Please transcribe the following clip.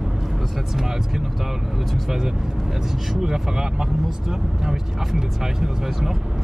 Das letzte Mal als Kind noch da, beziehungsweise als ich ein Schulreferat machen musste, habe ich die Affen gezeichnet, das weiß ich noch.